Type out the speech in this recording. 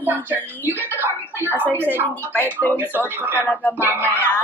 As I've said, hindi pa ito yung suot ko talaga mamaya.